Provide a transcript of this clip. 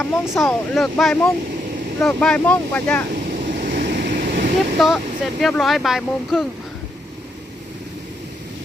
โมงเช้าเลิกบ่ายโมง เลิกบ่ายโมงกว่าจะ เก็บโต๊ะเสร็จเรียบร้อยบ่ายโมงครึ่ง